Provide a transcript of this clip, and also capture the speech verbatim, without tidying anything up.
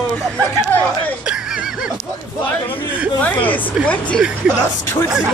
Why are you squinting? I'm not squinting.